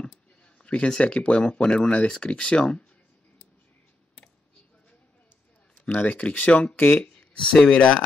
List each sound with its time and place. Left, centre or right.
0.6 s speech: left
1.4 s speech: centre
5.9 s speech: left